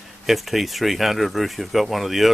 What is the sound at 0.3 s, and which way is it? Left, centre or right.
Speech, centre.